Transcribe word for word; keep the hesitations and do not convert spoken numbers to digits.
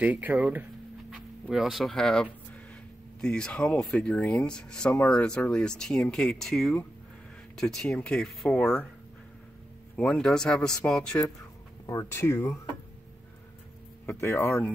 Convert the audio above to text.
Date code. We also have these Hummel figurines. Some are as early as T M K two to T M K four. One does have a small chip, or two, but they are